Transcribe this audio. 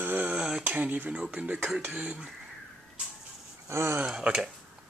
I can't even open the curtain. Okay.